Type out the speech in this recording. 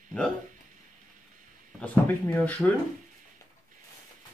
Ne? Das habe ich mir schön.